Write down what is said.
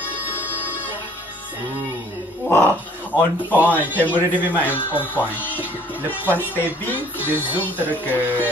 Ooh. Wah, on point. Kamera dia memang on point. Lepas stabbing, dia zoom terus ke.